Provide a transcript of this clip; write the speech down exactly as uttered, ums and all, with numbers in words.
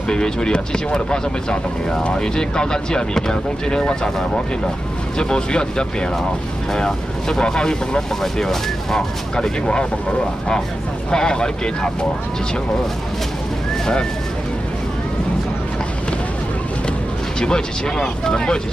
卖袂出去啊！这箱我就拍算欲炸转去啊！因为这高单价的物件，讲真的，我炸转来无要紧啦，这无需要直接拼啦吼。系啊，这外口去问拢问会著啦，吼，家己去外口问好啊，吼，看我共你加谈无，一千好啊，哎，一尾一千啊，两尾一。